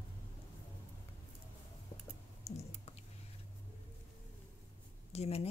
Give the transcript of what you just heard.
ये मैंने।